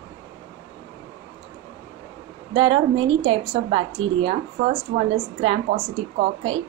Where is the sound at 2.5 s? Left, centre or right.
Right.